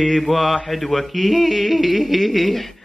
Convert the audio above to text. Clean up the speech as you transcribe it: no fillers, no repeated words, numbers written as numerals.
واحد وكيح.